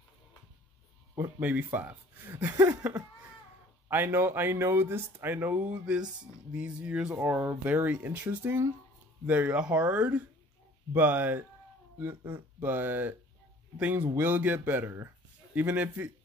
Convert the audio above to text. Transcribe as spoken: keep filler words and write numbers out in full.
What, maybe five. I know, I know this, I know this, these years are very interesting, very hard, but, but things will get better. Even if you,